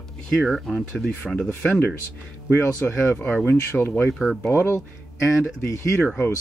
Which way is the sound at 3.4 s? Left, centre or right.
Left.